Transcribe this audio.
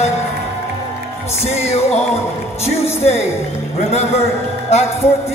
See you on Tuesday. Remember, at 14.